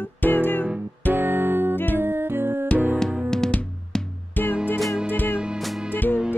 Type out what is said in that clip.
Do do do do do do do.